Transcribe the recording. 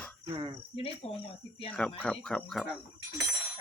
อยู่ในถุงเหรอ สิเปลี่ยน ครับ ครับ ครับ ครับ